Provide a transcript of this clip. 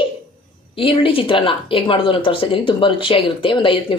ಈರುಳ್ಳಿ ಚಿತ್ರಾನ್ನ ಹೇಗೆ ಮಾಡೋದು ಅನ್ನೋ ತೋರಿಸ್ತಾ ಇದ್ದೀನಿ. ತುಂಬ ರುಚಿಯಾಗಿರುತ್ತೆ. ಒಂದು 5 ನಿಮಿಷ.